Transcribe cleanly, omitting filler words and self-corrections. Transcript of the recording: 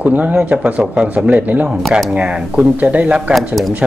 คุณค่อนข้างจะประสบความสำเร็จในเรื่องของการงาน คุณจะได้รับการเฉลิมฉ